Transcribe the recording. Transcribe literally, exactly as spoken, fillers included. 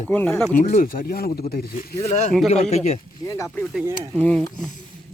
நல்லா முள்ளு சரியான குத்து குத்தாயிருச்சு. இதுல இங்க பாரு கையை. ஏங்க அப்படி விட்டீங்க? ம்.